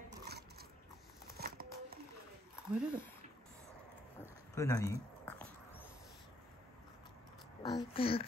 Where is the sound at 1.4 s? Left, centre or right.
Right.